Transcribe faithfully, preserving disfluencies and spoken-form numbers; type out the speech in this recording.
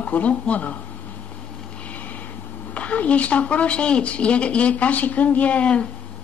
Acolo, Oana? Da, ești acolo și aici. E, e ca și când e.